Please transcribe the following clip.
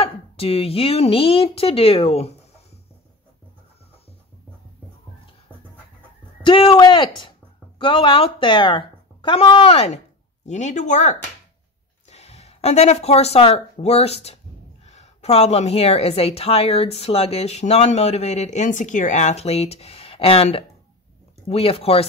Do you need to do? Do it! Go out there. Come on. You need to work. And then, of course, our worst problem here is a tired, sluggish, non-motivated, insecure athlete. And we, of course,